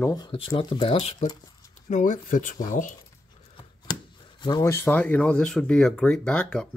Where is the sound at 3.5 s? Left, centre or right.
Centre.